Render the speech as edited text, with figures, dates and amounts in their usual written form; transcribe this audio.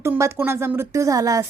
कुटुंबात कोणाचा मृत्यू झाला.